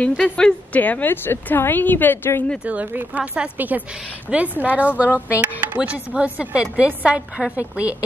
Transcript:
This was damaged a tiny bit during the delivery process because this metal little thing, which is supposed to fit this side perfectly,